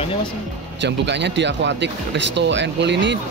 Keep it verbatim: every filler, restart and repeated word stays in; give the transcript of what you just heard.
Jam bukanya di Aquatic Resto and Pool ini.